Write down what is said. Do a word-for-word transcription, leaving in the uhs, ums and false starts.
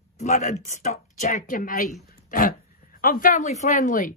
Bloody stop checking me. Uh, I'm family friendly.